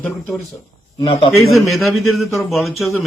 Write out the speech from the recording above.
উদ্ধার করতে পারিস? না। এই যে মেধাবীদের যে তোরা বলেছ যে।